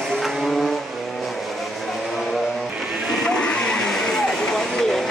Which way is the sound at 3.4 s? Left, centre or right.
Left.